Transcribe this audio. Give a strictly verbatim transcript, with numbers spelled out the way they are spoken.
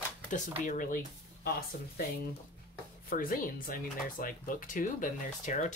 This would be a really awesome thing for zines. I mean, there's like BookTube and there's TarotTube.